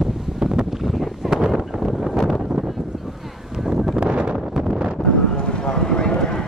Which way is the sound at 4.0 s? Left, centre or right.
Right.